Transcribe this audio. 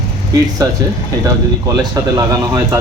পিটস আছে, এটা যদি কলের সাথে লাগানো হয় তার।